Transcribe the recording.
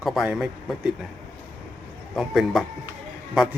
เข้าไปไม่ติดนะ ต้องเป็นบัตร